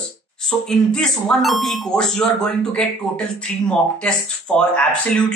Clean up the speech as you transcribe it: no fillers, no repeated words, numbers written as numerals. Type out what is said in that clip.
So in this 1 rupee course, you are going to get total 3 mock tests for absolutely